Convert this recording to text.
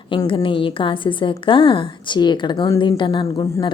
ఇంకా నెయ్యి కాసేసాక చీకటిగా ఉంది ఏంటని అనుకుంటున్నారు.